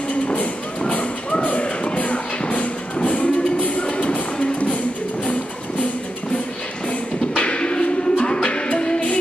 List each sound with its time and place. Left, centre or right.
0.4 s music: left
2.4 s music: left
4.1 s music: left
7.3 s music: left